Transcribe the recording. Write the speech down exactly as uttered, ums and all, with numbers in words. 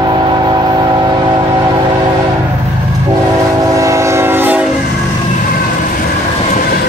(no speech)